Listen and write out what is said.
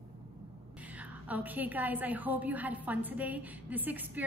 Okay guys, I hope you had fun today. This experience.